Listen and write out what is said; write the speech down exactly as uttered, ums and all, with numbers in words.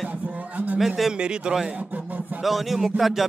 Min tɛ mairie dɔrɔn ye. Donc ni Muktar.